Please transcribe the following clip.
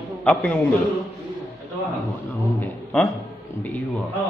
Apo yang kamu ambek tu? Iwak nak ambek. Hah? Ambek iwak.